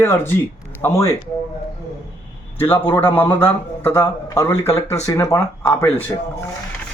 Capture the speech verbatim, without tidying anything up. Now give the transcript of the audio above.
અરજી અમોએ જિલ્લા પુરવઠા મામલતદાર તથા અરવલ્લી કલેક્ટરશ્રીને પણ આપેલ છે.